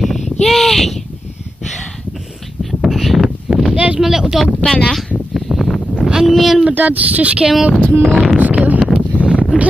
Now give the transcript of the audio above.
Yay! There's my little dog Bella. And me and my dad's just came over to Morton School and